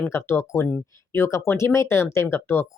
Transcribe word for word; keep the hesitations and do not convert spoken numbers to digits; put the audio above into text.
กับตัวคุณ อยู่กับคนที่ไม่เติมเต็มกับตัว